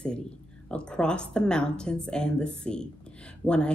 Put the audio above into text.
City, across the mountains and the sea. When I